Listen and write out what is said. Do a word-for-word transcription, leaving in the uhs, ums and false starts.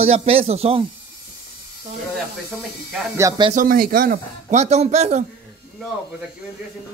De a peso son. Pero de a peso mexicano. De a peso mexicano. ¿Cuánto es un peso? No, pues aquí vendría siendo.